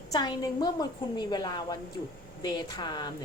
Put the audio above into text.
ใจหนึ่งเมื่อมันคุณมีเวลาวันหยุด daytime.